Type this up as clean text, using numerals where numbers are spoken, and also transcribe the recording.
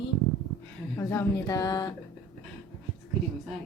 감사합니다. 그림을.